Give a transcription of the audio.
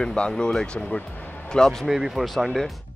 In Bangalore, like some good clubs maybe for Sunday.